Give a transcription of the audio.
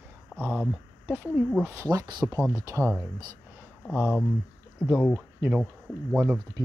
Definitely reflects upon the times. Though, you know, one of the